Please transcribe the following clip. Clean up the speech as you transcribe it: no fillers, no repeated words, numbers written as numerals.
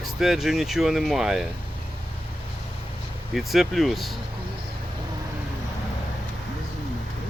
Стеджів нічого немає. І це плюс. Читав колись у Романа Рудного: безумна.